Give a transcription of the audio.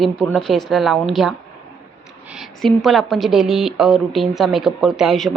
Cream पूर्ण फेसला लावून घ्या. सिम्पल आपण जे डेली रुटीनचा मेकअप करतो त्या हिशोबाने.